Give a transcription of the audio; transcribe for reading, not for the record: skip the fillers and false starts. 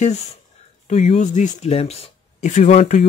Is to use these lamps. If you want to